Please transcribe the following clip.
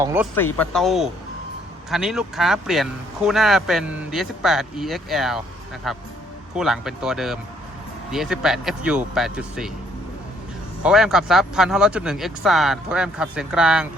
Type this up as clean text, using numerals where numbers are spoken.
ของรถ 4 ประตู คันนี้ลูกค้าเปลี่ยนคู่หน้าเป็น DS18 EXL นะครับ คู่หลังเป็นตัวเดิม DS18 FU 8.4 Power Amp ขับ sub 1500.1 X Power Amp ขับเสียงกลาง